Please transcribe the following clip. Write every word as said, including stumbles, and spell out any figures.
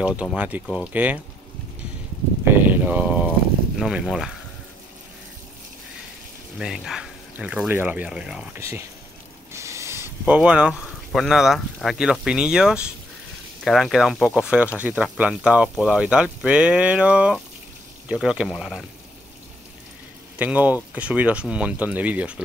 Automático o qué, pero no me mola. Venga, el roble ya lo había regado, ¿a que sí? Pues bueno, pues nada, aquí los pinillos, que ahora han quedado un poco feos así trasplantados, podados y tal, pero yo creo que molarán. Tengo que subiros un montón de vídeos.